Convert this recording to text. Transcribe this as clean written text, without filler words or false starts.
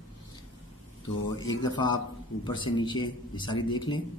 तो एक दफ़ा आप ऊपर से नीचे ये सारी देख लें।